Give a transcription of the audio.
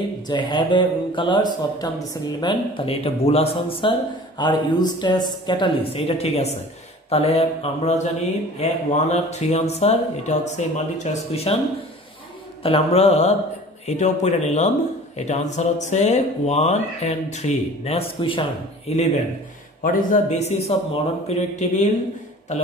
যে have a own colours of transition element, তাহলে এটা ভুল আছে answer. Are used as catalyst, এটা ঠিক আছে। তাহলে আমরা জানি 1 আর 3 আনসার, এটা হচ্ছে multi choice question. তাহলে আমরা এটাও পড়ে নিলাম, এটা আনসার হচ্ছে 1 and 3। Next question 11, what is the basis of modern periodic table? তাহলে